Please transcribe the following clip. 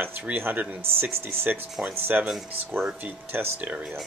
366.7 square feet test area.